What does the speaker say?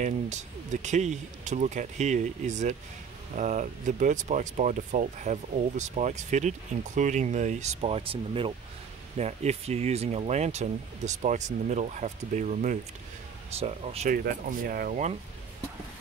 And the key to look at here is that the bird spikes by default have all the spikes fitted, including the spikes in the middle. Now, if you're using a lantern, the spikes in the middle have to be removed. So I'll show you that on the AO1.